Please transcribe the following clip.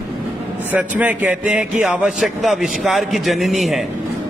सच में कहते हैं कि आवश्यकता आविष्कार की जननी है।